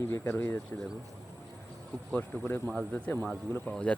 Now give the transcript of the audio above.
বেকার হয়ে যাচ্ছে। দেখো খুব কষ্ট করে মাছ ধরছে, মাছগুলো পাওয়া যাচ্ছে।